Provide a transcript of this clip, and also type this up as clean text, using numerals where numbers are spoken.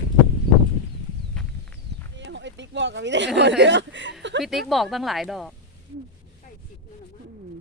ไอ้ติ๊กบอกกับพี่เต้ พี่ติ๊กบอกตั้งหลายดอก ใกล้สิบนั่นน่ะมั้ง